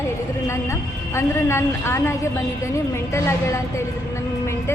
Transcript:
ಹೇಳಿದರು ನನ್ನ. ಅಂದ್ರೆ ನಾನು ಆನಾಗೆ ಬಂದಿದ್ದೇನೆ, ಮೆಂಟಲ್ ಆಗ್ಯಾಳ ಅಂತ ಹೇಳಿದರು. ನನ್ನ ಮೆಂಟಲ್.